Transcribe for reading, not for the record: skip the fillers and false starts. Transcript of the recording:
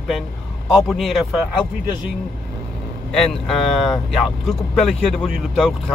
Ben. Abonneer even, auf Wiedersehen. En ja, druk op het belletje, dan worden jullie op de hoogte gehouden.